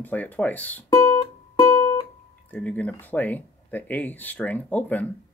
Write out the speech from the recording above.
Play it twice. Then you're going to play the A string open.